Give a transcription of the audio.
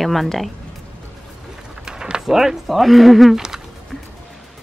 On Monday. So excited.